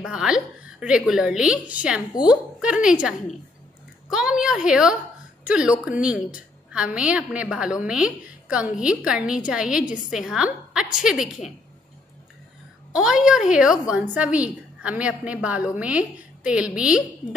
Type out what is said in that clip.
बाल regularly shampoo करने चाहिए। Comb your hair to look neat. हमें अपने बालों में कंघी करनी चाहिए जिससे हम अच्छे दिखें। Oil your hair once a week. हमें अपने बालों में तेल भी।